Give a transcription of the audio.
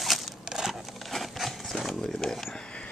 So look at that.